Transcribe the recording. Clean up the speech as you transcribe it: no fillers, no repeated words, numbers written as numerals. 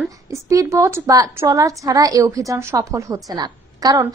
Speedboat বা trawler ছাড়া এ অভিযান সফল হচ্ছে না, কারণ।